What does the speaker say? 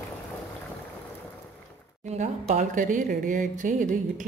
தேங்காய் பால் கறி ரெடி ஆயிடுச்சு. இது இட்லி.